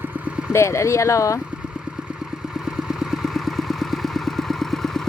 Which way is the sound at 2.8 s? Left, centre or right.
Centre.